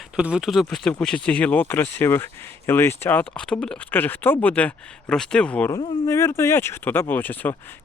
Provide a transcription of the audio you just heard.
Тут випустив кучу цих гілок красивих і листя. А хто буде, скажи, хто буде рости вгору? Ну, навірно, я чи хто, да, виходить?